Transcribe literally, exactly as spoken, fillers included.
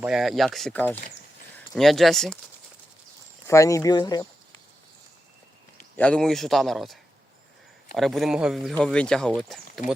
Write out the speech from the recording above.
Як се каже. Ні, Джесі? Файний білий гриб. Я думаю, що та, народ. Але будемо його, його витягувати. Тому.